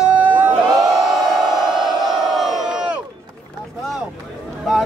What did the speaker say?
Tá bom.